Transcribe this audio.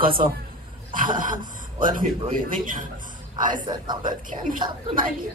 Because of what we breathing. I said, no, that can't happen. I need